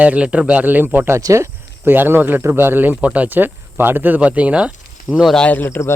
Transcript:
1000 litre பேரல்லையும் போட்டாச்சு. இப்போ 200 litre பேரல்லையும் போட்டாச்சு. இப்போ அடுத்தது பார்த்தீங்கன்னா இன்னொரு 1000 லிட்டர்.